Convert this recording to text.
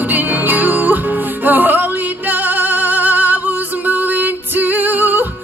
In you, the holy dove was moving too.